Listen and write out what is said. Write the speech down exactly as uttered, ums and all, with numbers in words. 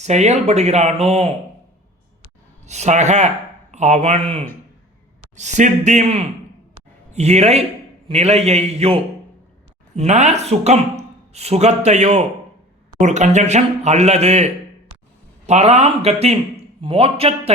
செயல்படுகிறானோ, சக அவன், சித்திம் இறை நிலையையோ, ந சுகம் சுகத்தையோ, ஒரு கன்ஜங்ஷன் அல்லது, பராம் கதிம் மோட்சத்தை.